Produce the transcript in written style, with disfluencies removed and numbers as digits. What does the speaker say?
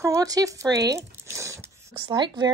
Cruelty free. Looks like very.